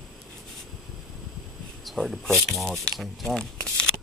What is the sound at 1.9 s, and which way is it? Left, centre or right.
Speech, centre.